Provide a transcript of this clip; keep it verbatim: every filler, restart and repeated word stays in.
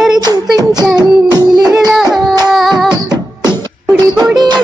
చూపించాలి నీలీలా. బుడి బుడి.